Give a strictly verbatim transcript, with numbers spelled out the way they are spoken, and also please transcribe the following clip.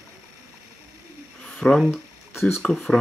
Франциско.